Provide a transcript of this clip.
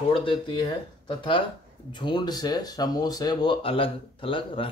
छोड़ देती है तथा झुंड से, समूह से वो अलग थलग रह।